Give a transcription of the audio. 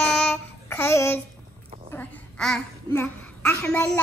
كرز أحمر.